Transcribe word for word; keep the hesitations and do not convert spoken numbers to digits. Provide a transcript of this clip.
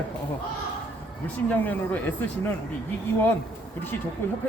어, 물심 장면으로 애쓰시는 우리 이기원 구리시 족구협회.